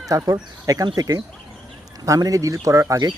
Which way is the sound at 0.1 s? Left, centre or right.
Right.